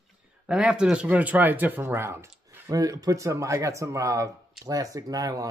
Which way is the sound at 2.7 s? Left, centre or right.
Right.